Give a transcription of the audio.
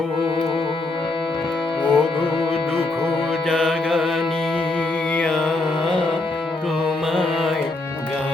ওগো দুঃখ জাগানিয়া তোমায়।